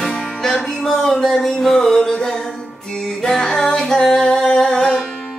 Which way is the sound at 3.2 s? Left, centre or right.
Centre.